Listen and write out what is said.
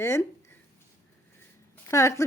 Farklı.